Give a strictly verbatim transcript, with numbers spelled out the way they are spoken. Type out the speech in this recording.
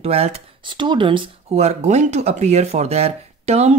twelfth students who are going to appear for their term.